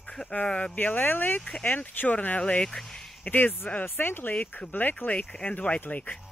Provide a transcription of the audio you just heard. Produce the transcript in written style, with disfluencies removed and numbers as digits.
Belaya Lake and Chernaya Lake. It is Saint Lake, Black Lake and White Lake.